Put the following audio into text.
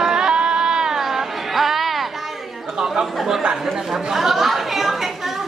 แล้วขอกล้องคุณโบตันด้วยนะครับ โอเคโอเคค่ะ